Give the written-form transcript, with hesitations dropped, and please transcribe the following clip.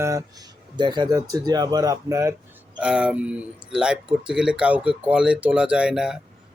দেখা যাচ্ছে যে আবার আপনার লাইভ করতে গেলে কাউকে কলে তোলা যায় না।